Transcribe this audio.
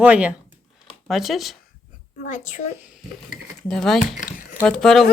Во є. Бачиш? Бачу. Давай. От паровоз.